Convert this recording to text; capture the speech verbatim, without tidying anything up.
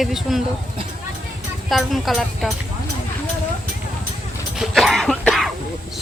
Heavy সুন্দর, দারুণ কালারটা।